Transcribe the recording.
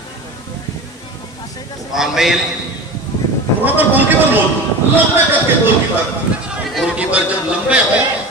तूफान मेल वहां पर गोलकीपर मौजूद, लंबे कद के गोलकीपर। गोलकीपर जब लंबे हो।